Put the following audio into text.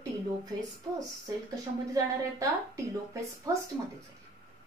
Telophase first. Cell कशामध्ये जाणार आहे आता? टिलोफेस फर्स्ट मध्ये जाईल.